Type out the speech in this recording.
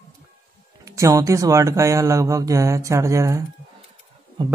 34 वाट का यह लगभग जो है चार्जर है।